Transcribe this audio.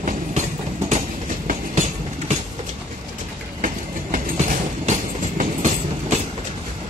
(no speech)